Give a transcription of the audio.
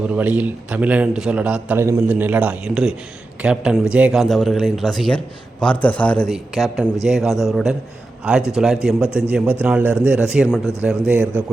அவர் வழியில் தமிழன் என்று சொல்லடா, தலை நிமிர்ந்து நில்லடா என்று கேப்டன் விஜயகாந்த் அவர்களின் ரசிகர் பார்த்தசாரதி. கேப்டன் விஜயகாந்த் அவருடன் 1985 84லேருந்து ரசிகர் மன்றத்திலிருந்தே இருக்கக்கூடிய.